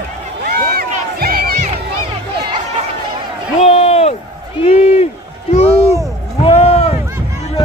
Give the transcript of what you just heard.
4, 3, 2, 1.